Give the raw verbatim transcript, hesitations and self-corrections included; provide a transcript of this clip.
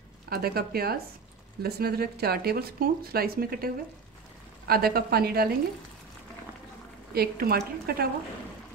आधा कप प्याज, लहसुन अदरक चार table spoon slice में कटे हुए, आधा कप पानी डालेंगे, एक टमाटर कटा हुआ।